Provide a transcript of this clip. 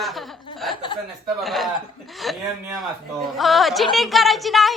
तसं नसतं बाबा, नियम नियम असतो. चिटिंग करायची नाही.